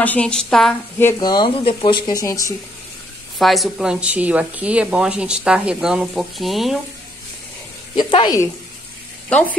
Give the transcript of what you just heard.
A gente tá regando depois que a gente faz o plantio aqui, é bom a gente tá regando um pouquinho. E tá aí. Então,